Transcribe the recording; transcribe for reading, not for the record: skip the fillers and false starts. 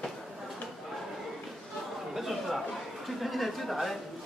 这个做事啊，就你在最大的。